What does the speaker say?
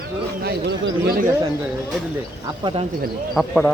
নাই, গরু করে মেলে গেছে, আপা টানছে খালি। আপ্পাটা।